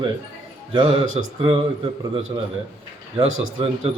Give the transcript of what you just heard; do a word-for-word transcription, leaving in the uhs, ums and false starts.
ज्या शस्त्र इथे प्रदर्शन आले, या शस्त्रांच्या.